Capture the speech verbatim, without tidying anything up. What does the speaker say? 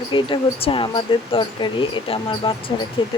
এটা হচ্ছে আমাদের তরকারি, এটা আমার বাচ্চারা খেতে।